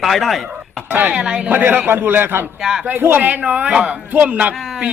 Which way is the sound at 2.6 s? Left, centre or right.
Centre.